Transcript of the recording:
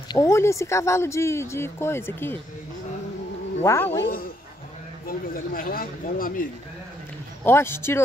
Olha esse cavalo de coisa aqui. Uau, hein? Vamos ver os animais lá? Vamos lá, amigo. Ó, as.